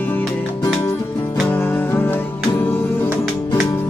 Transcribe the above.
By you.